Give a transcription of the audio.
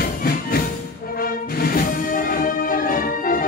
(no speech)